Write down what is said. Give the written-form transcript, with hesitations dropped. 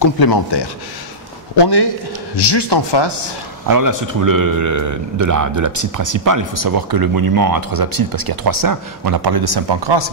Complémentaire. On est juste en face. Alors là se trouve de l'abside principale. Il faut savoir que le monument a trois absides parce qu'il y a trois saints. On a parlé de Saint Pancrace.